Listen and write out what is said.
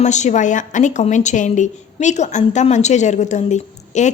శివాయ అని కామెంట్ చేయండి. మీకు అంతా మంచి జరుగుతుంది. ఏ.